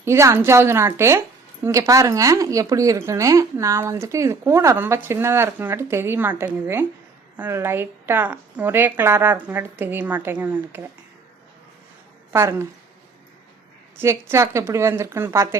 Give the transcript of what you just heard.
இது அஞ்சாவது நாட்டு. இங்கே பாருங்கள் எப்படி இருக்குன்னு. நான் வந்துட்டு இது கூட ரொம்ப சின்னதாக இருக்குங்காட்டி தெரிய மாட்டேங்குது. லைட்டாக ஒரே கலராக இருக்குங்காட்டி தெரிய மாட்டேங்குதுன்னு நினைக்கிறேன். பாருங்கள், ஜிக்ஜாக் எப்படி வந்திருக்குன்னு பார்த்தீங்க.